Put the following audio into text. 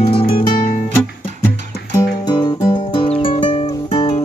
(no speech)